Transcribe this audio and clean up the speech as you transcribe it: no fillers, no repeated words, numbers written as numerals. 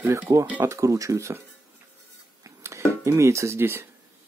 Легко откручиваются. Имеется здесь.